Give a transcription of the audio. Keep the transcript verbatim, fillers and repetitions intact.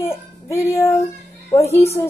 Video where he says.